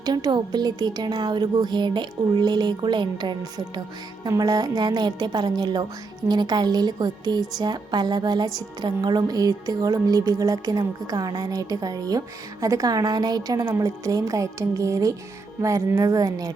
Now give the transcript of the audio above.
ഏറ്റവും ടോപ്പിലെത്തിയിട്ടാണ് ആ ഒരു ഗുഹയുടെ ഉള്ളിലേക്കുള്ള എൻട്രൻസ് കേട്ടോ. ഞാൻ നേരത്തെ പറഞ്ഞല്ലോ, ഇങ്ങനെ കല്ലിൽ കൊത്തി വെച്ച പല പല ചിത്രങ്ങളും എഴുത്തുകളും ലിപികളൊക്കെ നമുക്ക് കാണാനായിട്ട് കഴിയും. അത് കാണാനായിട്ടാണ് നമ്മൾ ഇത്രയും കയറ്റം കയറി വരുന്നത് തന്നെ.